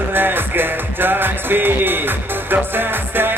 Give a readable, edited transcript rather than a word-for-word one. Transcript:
Let's get time speed. Doesn't stay.